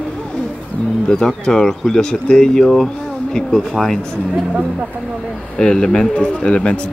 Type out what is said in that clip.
The doctor Julio Cetello, he could find elements.